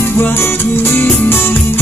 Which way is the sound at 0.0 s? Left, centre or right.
Left.